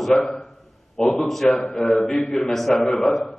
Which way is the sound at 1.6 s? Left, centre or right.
Centre.